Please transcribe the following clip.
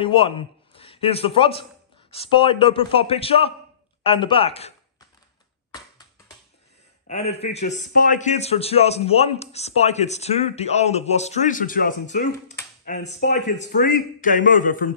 One. Here's the front, Spy no profile picture, and the back. And it features Spy Kids from 2001, Spy Kids 2, The Island of Lost Dreams from 2002, and Spy Kids 3, Game Over from